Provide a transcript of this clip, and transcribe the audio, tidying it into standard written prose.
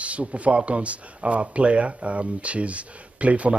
Super Falcons player. She's played for